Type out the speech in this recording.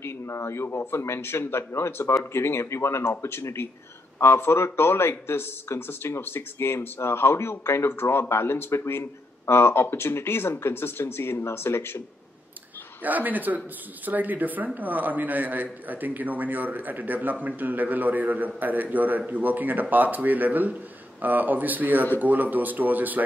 You've often mentioned that it's about giving everyone an opportunity. For a tour like this, consisting of 6 games, how do you kind of draw a balance between opportunities and consistency in selection? Yeah, I mean, it's slightly different. I mean, I think, when you're at a developmental level or you're working at a pathway level, obviously the goal of those tours is slightly